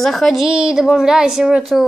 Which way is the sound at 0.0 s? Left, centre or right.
Centre.